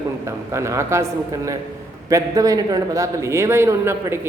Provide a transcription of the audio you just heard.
అనుకుంటాం. కానీ ఆకాశం కన్నా పెద్దవైనటువంటి పదార్థాలు ఏవైనా ఉన్నప్పటికీ.